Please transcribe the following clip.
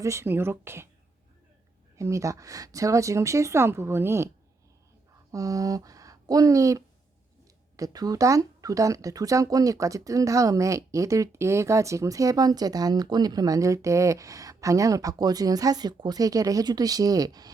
주시면 이렇게 됩니다. 제가 지금 실수한 부분이 꽃잎 두 단, 두 단, 두 장 꽃잎까지 뜬 다음에 얘가 지금 세 번째 단 꽃잎을 만들 때 방향을 바꿔주는 사슬코 세 개를 해주듯이.